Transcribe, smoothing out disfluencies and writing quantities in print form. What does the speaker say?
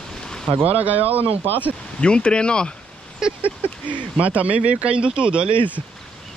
Agora a gaiola não passa de um trenó. Mas também veio caindo tudo, olha isso.